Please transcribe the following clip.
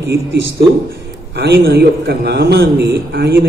కీర్తిస్తూ ఆయన యొక్క నామాన్ని ఆయన.